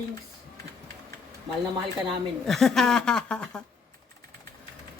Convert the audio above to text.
Jinx. Mahal na mahal ka namin.